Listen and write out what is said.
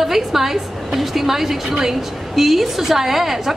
Cada vez mais a gente tem mais gente doente. E isso já